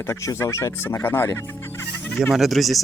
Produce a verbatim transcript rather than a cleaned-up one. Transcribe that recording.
Так що залишайтеся на каналі. Є в мене, друзі,